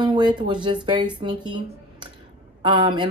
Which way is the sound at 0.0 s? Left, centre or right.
Centre.